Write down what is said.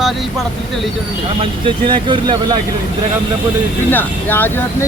ഈ പടത്തിൽ തെളിയിച്ചിട്ടുണ്ട്. മഞ്ജു ചേച്ചിനെയൊക്കെ ഒരു ലെവലാക്കിയിട്ടുണ്ട്, ഇന്ദിരാഗാന്ധിനെ പോലെ. പിന്നെ രാജുവേട്ടനെ.